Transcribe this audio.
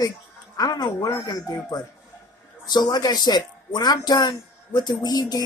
I don't know what I'm gonna do, but so like I said, when I'm done with the Wii U game.